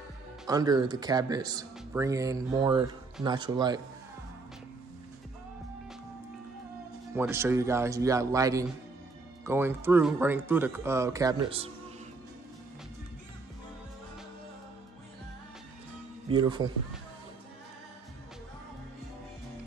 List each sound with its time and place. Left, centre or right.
0.5 s speech: centre
7.2 s speech: centre
16.3 s speech: centre